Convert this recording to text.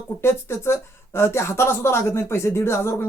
कुठेच त्याचं ते हाताला सुद्धा लागत नाहीत पैसे. 1,500 रुपये.